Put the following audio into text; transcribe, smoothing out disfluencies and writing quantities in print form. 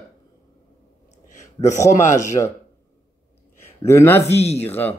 Le fromage. Le navire.